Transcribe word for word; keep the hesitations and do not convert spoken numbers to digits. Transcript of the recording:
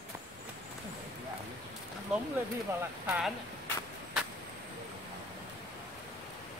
ล้มเลยพี่บอกหลักฐาน